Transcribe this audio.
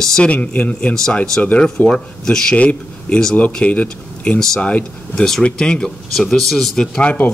Sitting inside. So therefore, the shape is located inside this rectangle. So this is the type of